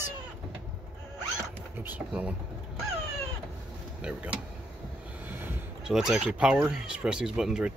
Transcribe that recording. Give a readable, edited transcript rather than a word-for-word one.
Oops, wrong one. There we go. So that's actually power. Just press these buttons right